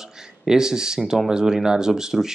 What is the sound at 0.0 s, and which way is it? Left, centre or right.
Speech, centre.